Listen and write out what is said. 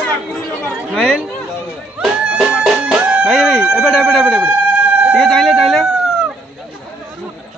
Smile. ଭାଇ ଭାଇ, ଏପଟେ ଏପଟେ ଏପଟେ ଏପଟେ ଟିକେ ଚାହିଁଲେ ଚାହିଁଲେ।